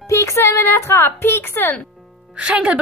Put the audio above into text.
Pieksen, Venetra, pieksen! Schenkel.